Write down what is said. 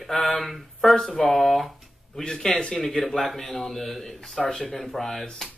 First of all, we just can't seem to get a black man on the Starship Enterprise.